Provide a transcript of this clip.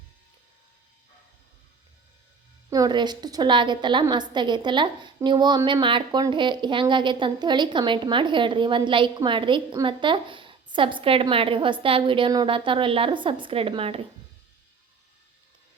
ನೋಡಿರಿ ಎಷ್ಟು ಚಲೋ ಆಗೈತಲ್ಲ, ಮಸ್ತ್ ಆಗೈತಲ್ಲ. ನೀವು ಒಮ್ಮೆ ಮಾಡ್ಕೊಂಡು ಹೆಂಗಾಗೈತೆ ಅಂಥೇಳಿ ಕಮೆಂಟ್ ಮಾಡಿ ಹೇಳ್ರಿ. ಒಂದು ಲೈಕ್ ಮಾಡಿರಿ ಮತ್ತು ಸಬ್ಸ್ಕ್ರೈಬ್ ಮಾಡಿರಿ. ಹೊಸದಾಗಿ ವೀಡಿಯೋ ನೋಡತ್ತಾರೋ ಎಲ್ಲರೂ ಸಬ್ಸ್ಕ್ರೈಬ್ ಮಾಡಿರಿ.